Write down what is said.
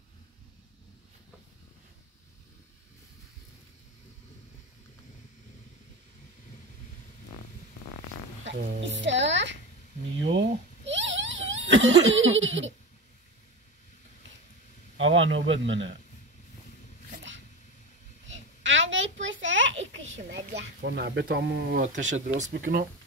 خب. میو. آقا، نوبت منه. انه پسر ایکشمه. خب نه، بتامو آتش درست بکنم.